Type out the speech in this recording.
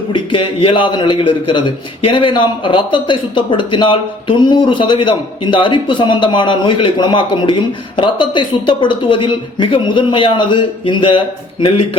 கண்டுபிடிக்க இயலாத நிலையில் இருக்கிறது. எனவே நாம் இரத்தத்தை சுத்தப்படுத்தினால் 90% இந்த அரிப்பு சம்பந்தமான நோய்களை குணமாக்க முடியும். இரத்தத்தை சுத்தப்படுத்துவதில் மிக முதன்மையானது இந்த நெல்லிக்காய்.